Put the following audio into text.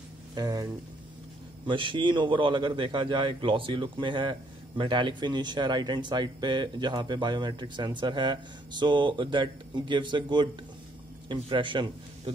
And machine overall अगर देखा जाए ग्लॉसी लुक में है, मेटालिक फिनिश है right hand side पे जहाँ पे बायोमेट्रिक सेंसर है, so that gives a good impression to.